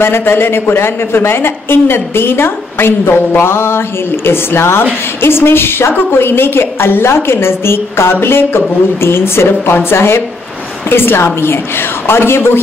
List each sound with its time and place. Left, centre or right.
0.0 s a woman's voice: left